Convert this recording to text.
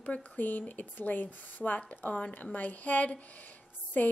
Clean. It's laying flat on my head.